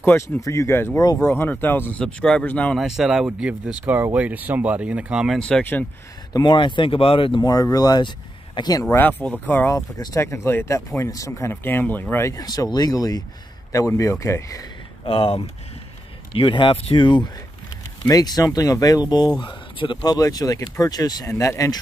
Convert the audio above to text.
Question for you guys. We're over 100,000 subscribers now, and I said I would give this car away to somebody in the comment section. The more I think about it, the more I realize I can't raffle the car off because technically at that point it's some kind of gambling, right? So legally, that wouldn't be okay. You would have to make something available to the public so they could purchase, and that entry.